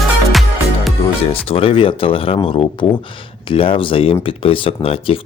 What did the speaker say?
Так, друзі, створив я телеграм-групу для взаємпідписок на TikTok.